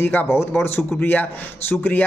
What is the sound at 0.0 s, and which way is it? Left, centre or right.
Speech, left.